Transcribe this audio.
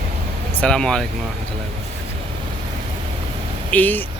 আসসালামু আলাইকুম রহমতুল্লাহ। এই।